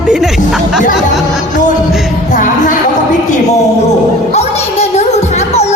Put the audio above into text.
ตี 1 เดี๋ยวเดี๋ยวนุ่นถามให้ว่าเขาปิดกี่โมงลูก เอานี่เนี่ยเดี๋ยวหนูถามก่อน